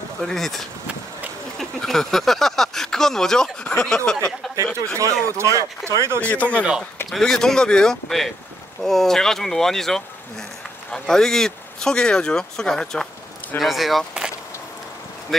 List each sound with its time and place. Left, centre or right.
0.2 s speech: centre
4.7 s speech: right
6.2 s speech: centre
7.1 s speech: centre